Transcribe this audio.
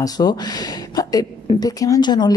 Ma perché mangiano.